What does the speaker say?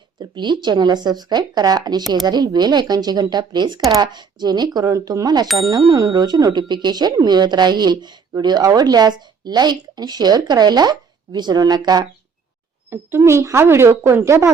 तर प्लीज चॅनलला सबस्क्राईब करा आणि शेजारील बेल आयकॉनची घंटा प्रेस करा, जेणेकरून तुम्हाला अशा नवनवीन व्हिडिओचे नोटिफिकेशन मिळत राहील. व्हिडिओ आवडल्यास लाईक आणि शेअर करायला विसरू नका. तुम्ही हा व्हिडिओ कोणत्या भागात